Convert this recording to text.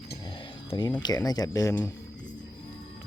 ตอนนี้น้องแกะน่าจะเดิน